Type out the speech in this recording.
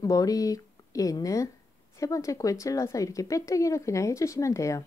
머리에 있는 세 번째 코에 찔러서 이렇게 빼뜨기를 그냥 해주시면 돼요.